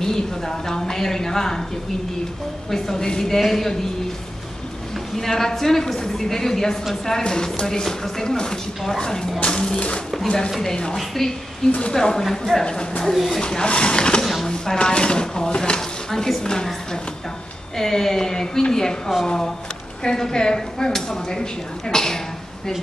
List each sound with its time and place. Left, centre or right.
0.0 s speech: centre
2.7 s speech: centre
5.1 s speech: centre
11.0 s speech: centre
12.3 s speech: centre
12.6 s speech: left
13.0 s speech: centre
13.4 s speech: left
14.2 s a sound: centre
14.8 s speech: left
16.1 s speech: centre
17.7 s speech: centre